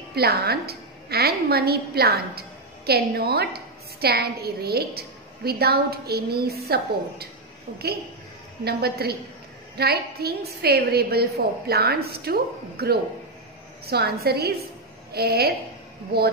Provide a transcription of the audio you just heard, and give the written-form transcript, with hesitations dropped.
Plant and money plant cannot stand erect without any support. Okay. Number 3. Write things favorable for plants to grow. So answer is air, water.